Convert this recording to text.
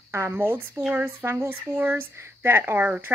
Mold spores, fungal spores that are